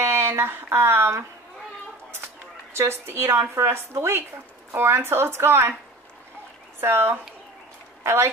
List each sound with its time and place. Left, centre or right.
0.0 s speech: right
2.8 s a woman's voice: right
6.8 s a woman's voice: right